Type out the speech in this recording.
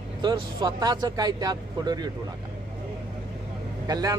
तर स्वतःचं काय त्यात पुढं रेटू नका. कल्याण.